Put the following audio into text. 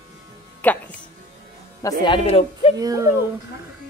Kijk eens. Daar sta jij er weer op. You.